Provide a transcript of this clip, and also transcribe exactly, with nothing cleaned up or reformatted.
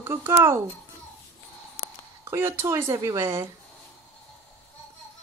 Go, go. Got your toys everywhere.